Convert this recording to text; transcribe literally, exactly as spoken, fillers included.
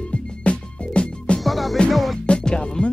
But I've been knowing. The government.